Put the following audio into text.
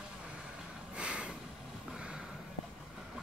(no speech)